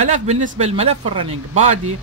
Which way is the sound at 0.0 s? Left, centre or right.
Right.